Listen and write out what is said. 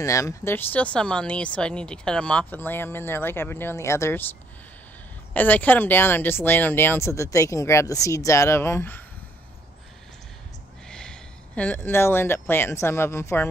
Them. There's still some on these, so I need to cut them off and lay them in there like I've been doing the others. As I cut them down, I'm just laying them down so that they can grab the seeds out of them. And they'll end up planting some of them for